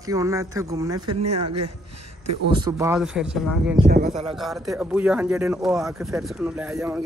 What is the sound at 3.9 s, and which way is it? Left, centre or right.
Speech, right.